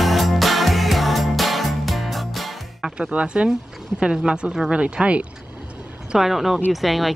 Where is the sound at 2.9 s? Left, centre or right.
Right.